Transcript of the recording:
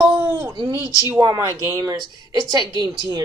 Konnichiwa, my gamers. It's Tech Game T.